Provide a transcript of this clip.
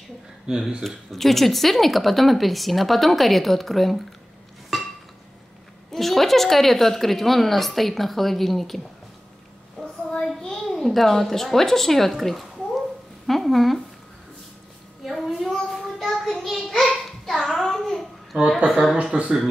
Не, мисочку. Чуть-чуть сырника, потом апельсин, а потом карету откроем. Ты ж хочешь карету открыть? Вон у нас стоит на холодильнике. В холодильнике? Да, ты ж хочешь ее открыть? Угу. Я у него так не там. Вот потому что сырник.